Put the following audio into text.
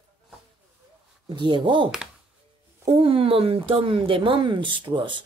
Llegó un montón de monstruos.